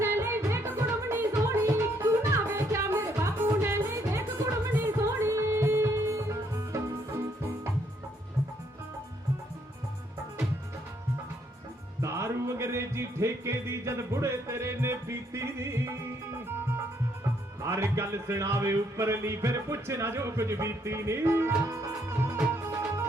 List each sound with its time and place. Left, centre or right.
0.0 s music: right
12.0 s music: right
17.6 s speech: right